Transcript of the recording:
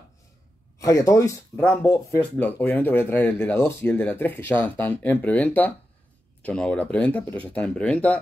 Hiya Toys, Rambo First Blood. Obviamente voy a traer el de la 2 y el de la 3 que ya están en preventa. Yo no hago la preventa, pero ya están en preventa.